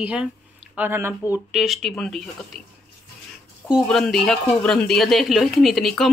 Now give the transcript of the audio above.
है। और है ना बहुत टेस्टी बन रही है कति, खूब रंदी है, खूब रंदी है। देख लो इतनी इतनी कम।